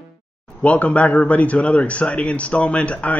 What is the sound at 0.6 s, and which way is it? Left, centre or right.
Speech, left.